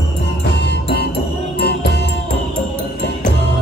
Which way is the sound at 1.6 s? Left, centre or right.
Left.